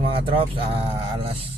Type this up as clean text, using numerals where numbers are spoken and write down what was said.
Mga trops, alas